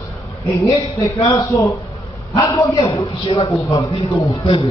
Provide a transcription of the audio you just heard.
En este caso, al gobierno. Yo quisiera compartir con ustedes.